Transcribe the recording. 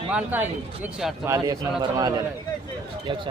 माल काय आहे? 108. माल एक नंबर माल आहे. 100.